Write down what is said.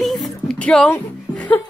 Please don't.